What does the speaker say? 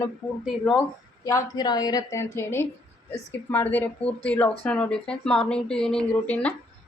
ಪೂರ್ತಿ ವ್ಲಾಗ್ ಯಾವ ಥರ ಇರುತ್ತೆ ಅಂತ ಹೇಳಿ ಸ್ಕಿಪ್ ಮಾಡದಿರೋ ಪೂರ್ತಿ ವ್ಲಾಗ್ಸ್ನ ನೋಡಿ friends. Morning to evening ರೂಟೀನ್ನ.